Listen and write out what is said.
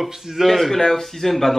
Off-season. Qu'est-ce que la off-season? Bah,